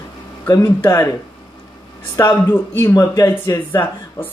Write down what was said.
Комментарий. Ставлю им опять за.